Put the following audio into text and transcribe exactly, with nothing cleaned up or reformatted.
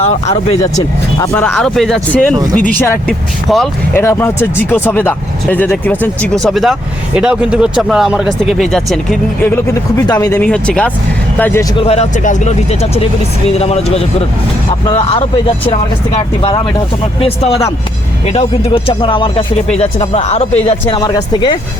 আরও পেয়ে যাচ্ছেন। আপনারা আরও পেয়ে যাচ্ছেন বিদেশি আর একটি ফল, এটা আপনার হচ্ছে জিকো সবেদা। এই যে দেখতে পাচ্ছেন চিকো সবেদা, এটাও কিন্তু হচ্ছে আপনারা আমার কাছ থেকে পেয়ে যাচ্ছেন। কিন্তু এগুলো কিন্তু খুবই দামি দামি হচ্ছে গাছ। তাই যে সকল ভাইরা হচ্ছে গাছগুলো নিতে চাচ্ছেন, এগুলি স্ক্রিনে আমার যোগাযোগ করুন। আপনারা আরও পেয়ে যাচ্ছেন আমার কাছ থেকে আরেকটি বাদাম, এটা হচ্ছে আপনার পেস্তা বাদাম, এটাও কিন্তু হচ্ছে আপনারা আমার কাছ থেকে পেয়ে যাচ্ছেন। আপনারা আরও পেয়ে যাচ্ছেন আমার কাছ থেকে।